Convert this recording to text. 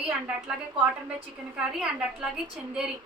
And అట్లాగే cotton by chicken curry and అట్లాగే చందేరి.